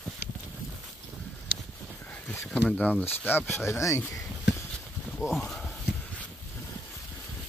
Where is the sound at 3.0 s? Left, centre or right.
Left.